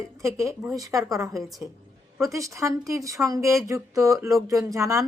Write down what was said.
থেকে বহিষ্কার করা হয়েছে। প্রতিষ্ঠানটির সঙ্গে যুক্ত লোকজন জানান।